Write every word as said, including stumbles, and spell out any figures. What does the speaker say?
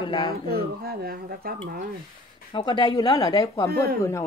อยู่แล้ว เออบ่ค่ามาเขาก็กลับมา เขาก็ได้อยู่แล้วเหรอได้ความเพลิดเพลินเฮา